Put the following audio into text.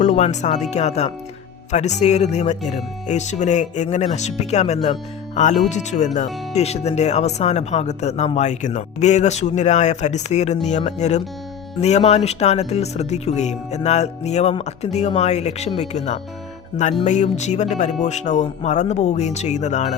ഉൾക്കൊള്ളുവാൻ സാധിക്കാത്ത ഫരിസേയരും നിയമജ്ഞരും യേശുവിനെ എങ്ങനെ നശിപ്പിക്കാമെന്ന് ആലോചിച്ചുവെന്ന് സുവിശേഷത്തിന്റെ അവസാന ഭാഗത്ത് നാം വായിക്കുന്നു. വിവേകശൂന്യരായ ഫരിസേയരും നിയമജ്ഞരും നിയമാനുഷ്ഠാനത്തിൽ ശ്രദ്ധിക്കുകയും എന്നാൽ നിയമം ആത്യന്തികമായി ലക്ഷ്യം വയ്ക്കുന്ന നന്മയും ജീവന്റെ പരിപോഷണവും മറന്നുപോവുകയും ചെയ്യുന്നതാണ്.